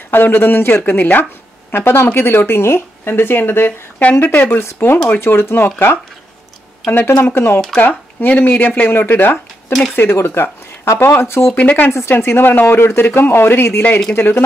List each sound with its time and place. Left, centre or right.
0.1 s speech: left
6.9 s speech: left
11.6 s speech: left
11.9 s speech: left